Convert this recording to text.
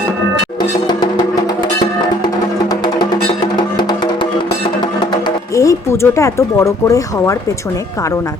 এই পুজোটা এত বড় করে হওয়ার পেছনে কারণ আছে।